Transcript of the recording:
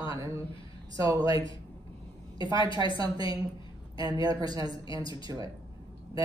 And so, like, if I try something and the other person has an answer to it,